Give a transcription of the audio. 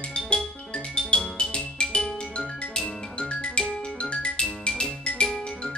(no speech)